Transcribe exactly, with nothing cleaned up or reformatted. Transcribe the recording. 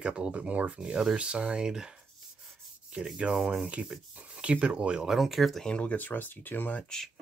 Up a little bit more from the other side. Get it going. Keep it keep it oiled. I don't care if the handle gets rusty too much.